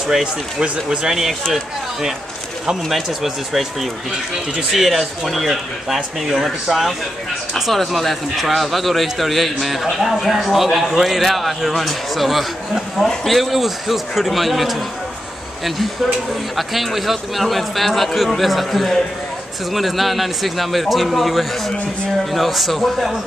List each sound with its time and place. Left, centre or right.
0.0 s a man's voice: centre